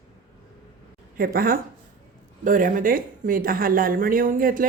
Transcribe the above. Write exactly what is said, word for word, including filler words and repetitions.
हे पहा, दोऱ्यामध्ये मी दहा लाल मणी ओवून घेतले.